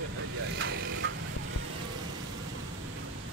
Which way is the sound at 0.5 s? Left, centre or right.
Right.